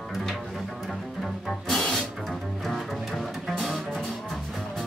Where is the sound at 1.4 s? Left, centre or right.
Centre.